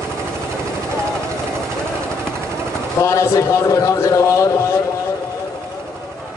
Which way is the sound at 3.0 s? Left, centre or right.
Left.